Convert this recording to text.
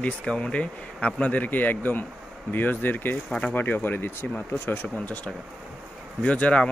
ডিসকাউন্টে আপনাদেরকে একদম ভিউয়ার্সদেরকে ফাটাফাটি অফারে দিচ্ছি মাত্র 650 টাকা। ভিউয়ার্স যারা।